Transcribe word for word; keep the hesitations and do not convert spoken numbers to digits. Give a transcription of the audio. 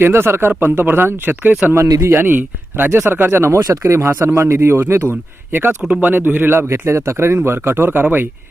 केंद्र सरकार पंतप्रधान शेतकरी सन्मान निधी आणि राज्य सरकारच्या नमो शेतकरी महासन्मान निधी योजनेतून एकाच कुटुंबाने दुहेरी लाभ घेतल्याच्या तक्रारींवर कठोर कारवाई.